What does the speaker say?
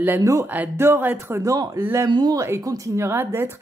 L'anneau adore être dans l'amour et continuera d'être.